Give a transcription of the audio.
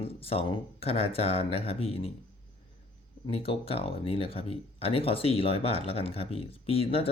สองคณาจารย์นะครับพี่นี่เก่าๆแบบนี้เลยครับพี่ อันนี้ขอ400 บาทแล้วกันครับพี่ ปีน่าจะ